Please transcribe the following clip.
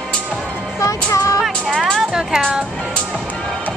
Come on, Cal. Come on, Cal. Go, Cal.